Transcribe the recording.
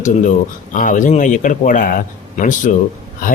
ఆ విధంగా ఇక్కడ కూడా మనసు.